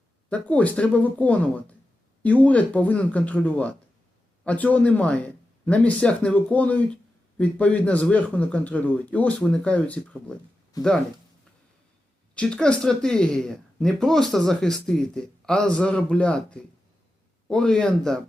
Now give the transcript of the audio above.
Так ось, треба виконувати. І уряд повинен контролювати. А цього немає. На місцях не виконують, відповідно, зверху не контролюють. І ось виникають ці проблеми. Далі. Чітка стратегія. Не просто захистити, а заробляти. Оренда,